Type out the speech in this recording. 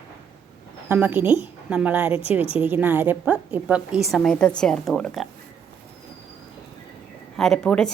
നമുക്കിനി നമ്മൾ അരച്ച് വെച്ചിരിക്കുന്ന അരപ്പ് ഇപ്പം ഈ സമയത്ത് ചേർത്ത് കൊടുക്കാം. അരപ്പൂടെ.